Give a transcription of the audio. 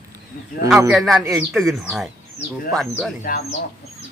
เอาแค่นั้นเองตื่นให้กูฝันตัวนี่ 3 โมง